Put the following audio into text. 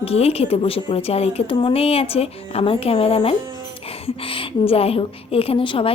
গিয়ে খেতে বসে পড়েছে। আর একে তো মনেই আছে আমার ক্যামেরাম্যান। যাই হোক, এখানে সবাই।